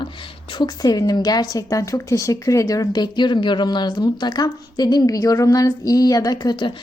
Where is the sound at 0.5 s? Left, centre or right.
Left.